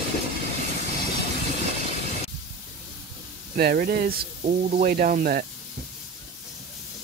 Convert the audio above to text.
There it is, all the way down there.